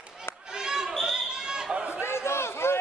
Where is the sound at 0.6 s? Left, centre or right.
Centre.